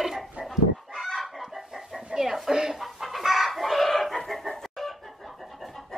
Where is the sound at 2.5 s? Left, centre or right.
Centre.